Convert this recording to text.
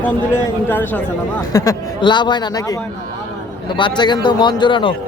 কম দিলে ইন্টারেস্ট আছে না, না? লাভ হয় না নাকি? তো বাচ্চা কিন্তু মন জোড়ানো।